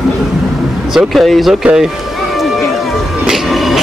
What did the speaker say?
It's okay, it's okay.